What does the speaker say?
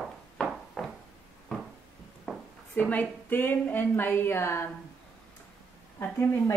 See my team and my